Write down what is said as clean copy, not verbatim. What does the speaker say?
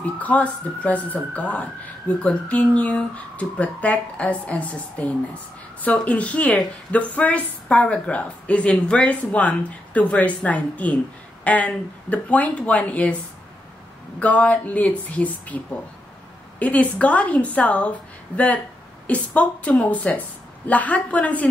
Because the presence of God will continue to protect us and sustain us. So in here, the first paragraph is in verse 1 to verse 19. And the point 1 is God leads His people. It is God Himself that spoke to Moses. Lahat po ng